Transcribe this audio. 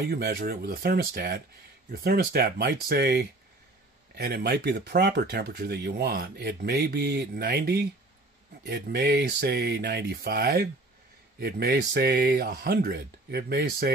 You measure it with a thermostat. Your thermostat might say, and it might be the proper temperature that you want. It may be 90. It may say 95. It may say 100. It may say